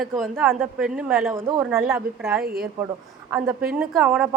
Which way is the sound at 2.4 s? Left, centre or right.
Right.